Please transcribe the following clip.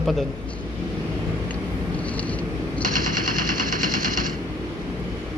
Pa doon.